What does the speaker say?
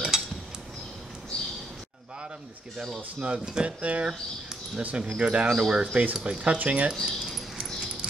On the bottom, just give that a little snug fit there. And this one can go down to where it's basically touching it.